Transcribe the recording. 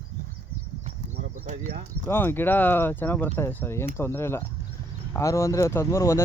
ಮರ ಬರ್ತಾ ಇದೆಯಾ? ಹಾಂ, ಗಿಡ ಚೆನ್ನಾಗಿ ಬರ್ತಾಯಿದೆ ಸರ್, ಏನು ತೊಂದರೆ ಇಲ್ಲ. 6 ಅಂದರೆ ಇವತ್ತು 13 ಒಂದೇ.